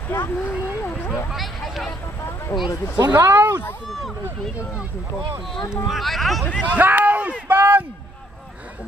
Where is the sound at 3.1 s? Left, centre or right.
Right.